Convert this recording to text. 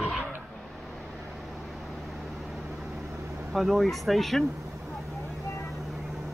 Hanoi Station.